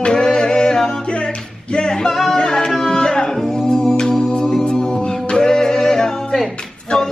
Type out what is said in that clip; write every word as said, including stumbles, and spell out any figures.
Yeah, yeah, yeah, yeah. Ooh, yeah. Hey.